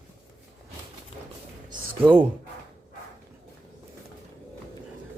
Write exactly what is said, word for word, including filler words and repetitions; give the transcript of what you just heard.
Let's go.